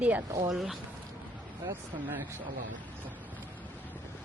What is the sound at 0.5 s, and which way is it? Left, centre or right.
Speech, centre.